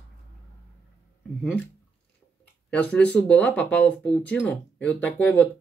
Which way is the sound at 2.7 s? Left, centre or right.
Centre.